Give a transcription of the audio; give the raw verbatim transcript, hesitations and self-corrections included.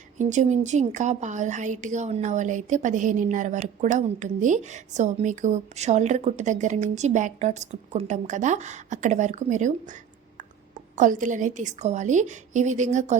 ఇంచుమించు ఇంకా బాగా హైట్గా ఉన్న వాళ్ళైతే పదిహేనున్నర వరకు కూడా ఉంటుంది. సో మీకు షోల్డర్ కుట్టు దగ్గర నుంచి బ్యాక్ డాట్స్ కుట్టుకుంటాం కదా, అక్కడ వరకు మీరు కొలతలు అనేవి తీసుకోవాలి. ఈ విధంగా కొల